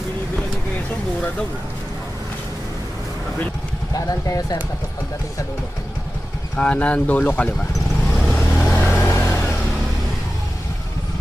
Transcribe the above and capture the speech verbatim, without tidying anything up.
Binibili ni Keso, mura daw. Kanan kayo, sir, tapos pagdating sa dulo, kaliwa. Kanan, dulo, kaliwa.